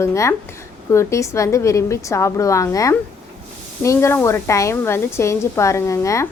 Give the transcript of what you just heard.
கொடுங்க. குட்டீஸ் வந்து விரும்பி சாப்பிடுவாங்க. நீங்களும் ஒரு டைம் வந்து செஞ்சு பாருங்கங்க.